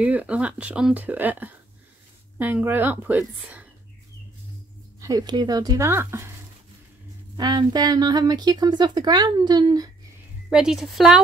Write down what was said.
Latch onto it and grow upwards. Hopefully they'll do that. And then I'll have my cucumbers off the ground and ready to flower.